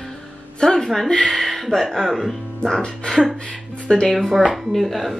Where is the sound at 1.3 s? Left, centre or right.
Centre.